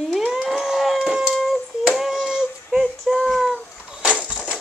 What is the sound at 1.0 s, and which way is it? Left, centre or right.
Howl, centre.